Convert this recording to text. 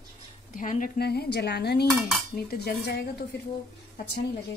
ध्यान रखना है, जलाना नहीं है, नहीं तो जल जाएगा तो फिर वो अच्छा नहीं लगेगा।